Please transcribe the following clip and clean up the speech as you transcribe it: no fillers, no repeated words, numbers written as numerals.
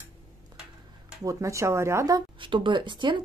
Вот начало ряда, чтобы стенки